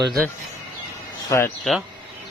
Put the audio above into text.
6টা।